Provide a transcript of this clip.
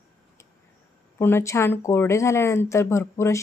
पूर्ण छान कोरडे झाल्यानंतर भरपूर अशी.